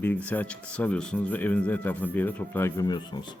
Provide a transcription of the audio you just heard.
Bilgisayar çıktısı alıyorsunuz ve evinizin etrafında bir yere toprağa gömüyorsunuz.